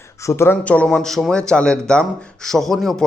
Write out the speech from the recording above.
সুতরাং চলমান সময়ে চালের দাম সহনীয়।